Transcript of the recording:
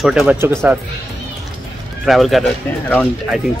छोटे बच्चों के साथ ट्रैवल कर रहे होते हैं, around I think.